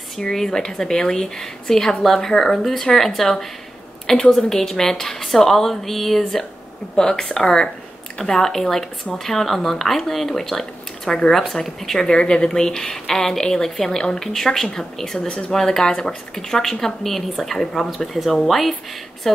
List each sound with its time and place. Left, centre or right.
0.2 s speech: centre
7.0 s speech: centre
12.2 s speech: left
15.2 s speech: left
15.5 s a woman's voice: centre